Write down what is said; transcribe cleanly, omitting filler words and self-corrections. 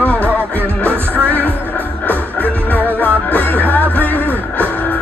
Walking the street, you know I'd be happy.